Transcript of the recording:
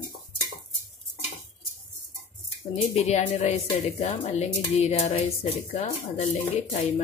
ഒന്നീ ബിരിയാണി റൈസ് എടുക്കാം, അല്ലെങ്കിൽ ജീര റൈസ് എടുക്കാം, അതല്ലെങ്കിൽ കൈമ.